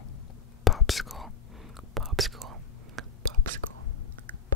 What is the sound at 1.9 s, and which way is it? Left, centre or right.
Whispering, right.